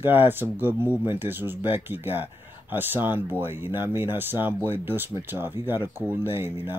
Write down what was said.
Guy had some good movement, this Uzbeki guy, Hasanboy, you know what I mean? Hasanboy Dusmatov. He got a cool name, you know what